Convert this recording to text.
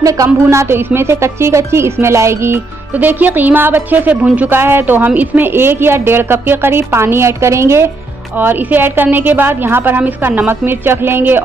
आपने कम भूना तो इसमें से कच्ची कच्ची स्मेल आएगी। तो देखिए कीमा अब अच्छे से भुन चुका है। तो हम इसमें 1 या 1.5 कप के करीब पानी ऐड करेंगे और इसे ऐड करने के बाद यहाँ पर हम इसका नमक मिर्च चख लेंगे।